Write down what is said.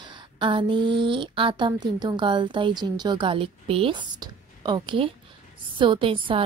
आनी आतां आमी तितून घालताय ginger garlic paste. Okay, so तें.